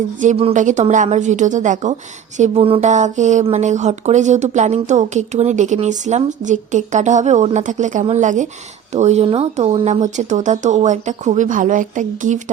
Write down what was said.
যেই বুনুটাকে তোমরা আমার ভিডিওতে দেখো, সেই বুনুটাকে মানে হট করে যেহেতু প্ল্যানিং, তো ওকে একটুখানি ডেকে নিয়েছিলাম যে কেক কাটা হবে, ওর না থাকলে কেমন লাগে, তো ওই জন্য। তো ওর নাম হচ্ছে তোতা। তো ও একটা খুবই ভালো একটা গিফট।